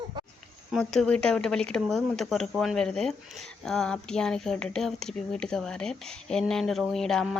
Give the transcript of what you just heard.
முத்து வீட்டை விட்டு வலிக்கிடும் போது முத்துக்கு ஒரு ஃபோன் வருது. அப்படியான்னு கேட்டுட்டு அவர் திருப்பி வீட்டுக்கு வரார். என்னன்னு ரோஹிணியோட அம்மா.